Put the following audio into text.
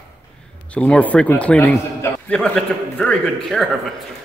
So a little more frequent cleaning. They must have took very good care of it.